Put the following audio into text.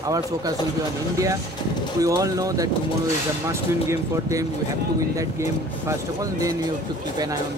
Our focus will be on India. We all know that tomorrow is a must-win game for them. We have to win that game first of all, and then we have to keep an eye on.